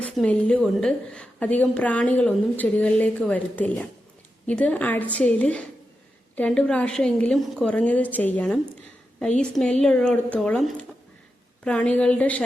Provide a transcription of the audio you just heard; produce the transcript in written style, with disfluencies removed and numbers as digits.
Smell കൊണ്ട് അധികം പ്രാണികളൊന്നും ചെടികളിലേക്ക് വരത്തില്ല. ഇത് ആഴ്ചയിൽ 2 പ്രാവശ്യമെങ്കിലും കുറഞ്ഞത് ചെയ്യണം. ഈ സ്മെല്ലുള്ളിടത്തോളം പ്രാണികളുടെ